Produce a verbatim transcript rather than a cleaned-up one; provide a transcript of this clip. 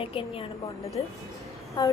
തന്നെയാണ് പോകേണ്ടത്.